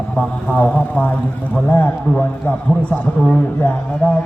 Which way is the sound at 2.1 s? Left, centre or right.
Left.